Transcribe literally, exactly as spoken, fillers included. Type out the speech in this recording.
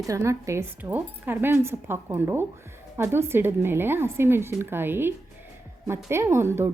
ಚಿತ್ರಾನ್ನ taste. ಕರ್ಬೇವಿನ ಸೊಪ್ಪು ಹಾಕ್ಕೊಂಡು ಅದು ಸಿಡಿದ ಮೇಲೆ ಹಸಿಮೆಣ್ಸಿನ್ಕಾಯಿ ಮತ್ತು ಒಂದು.